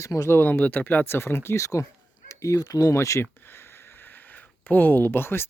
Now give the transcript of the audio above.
Можливо, нам буде траплятися в Франківську і в Тлумачі. По голубах. Ось.